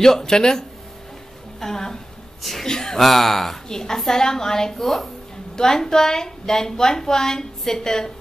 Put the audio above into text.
Tunjuk macam mana? Ah. Okay, Assalamualaikum tuan-tuan dan puan-puan serta.